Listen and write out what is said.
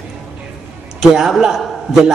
Que habla de la